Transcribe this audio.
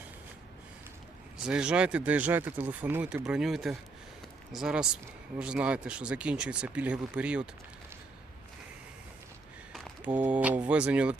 Заїжджайте, доїжджайте, телефонуйте, бронюйте. Зараз ви ж знаєте, що закінчується пільговий період по ввезенню.